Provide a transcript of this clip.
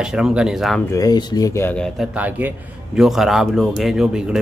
आश्रम का निज़ाम जो है इसलिए किया गया था ताकि जो ख़राब लोग हैं, जो बिगड़े।